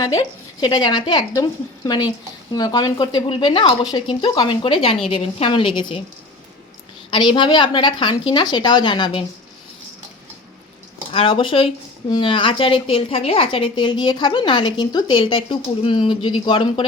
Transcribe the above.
আপনাদের সেটা জানাতে একদম মানে কমেন্ট করতে ভুলবেন না, অবশ্যই কিন্তু কমেন্ট করে জানিয়ে দেবেন কেমন লেগেছে। আর এভাবে আপনারা খান কি না সেটাও জানাবেন। আর অবশ্যই আচারের তেল থাকলে আচারের তেল দিয়ে খাবেন, নাহলে কিন্তু তেলটা একটু যদি গরম করে।